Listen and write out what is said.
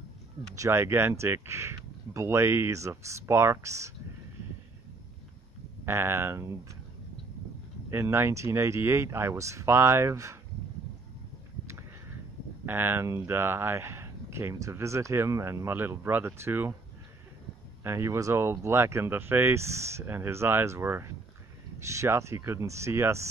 Gigantic blaze of sparks. And in 1988, I was 5, and I came to visit him and my little brother too. And he was all black in the face and his eyes were shut. He couldn't see us.